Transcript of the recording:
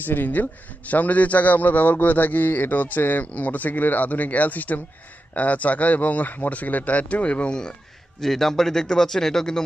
Engine. সামনে যে চাকা আমরা ব্যবহার করে থাকি এটা হচ্ছে মোটরসাইকেলের আধুনিক এল সিস্টেম চাকা এবং মোটরসাইকেলের টায়ার টিউব, এবং যে ডাম্পারটি দেখতে পাচ্ছেন এটাও কিন্তু।